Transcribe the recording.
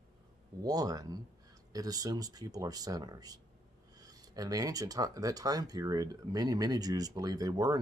One, it assumes people are sinners. And in the ancient time, that time period, many, many Jews believed they were